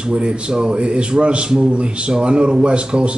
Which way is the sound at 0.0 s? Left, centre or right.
Right.